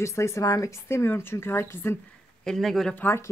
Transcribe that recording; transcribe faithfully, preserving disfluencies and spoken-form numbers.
Sayısı vermek istemiyorum çünkü herkesin eline göre fark.